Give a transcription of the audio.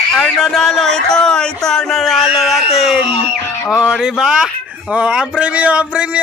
Ang nanalo ito ang nanalo natin. Oh, di ba? Oh, ang premyo, ang premyo.